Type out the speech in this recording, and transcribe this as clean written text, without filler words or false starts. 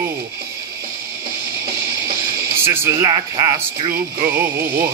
Sisolak has to go.